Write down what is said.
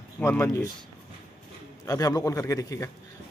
1 month use. अभी हम लोग ऑन करके देखेगा।